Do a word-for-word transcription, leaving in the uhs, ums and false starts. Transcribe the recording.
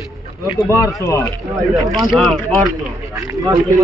તો બારસો, હા, બારસો. બારસો.